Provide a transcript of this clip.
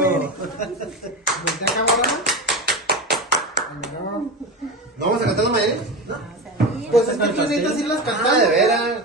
Voltea cámara. ¿No vamos a cantar la mañana? No. Pues es que tú necesitas irlas cantando. Ah, de veras.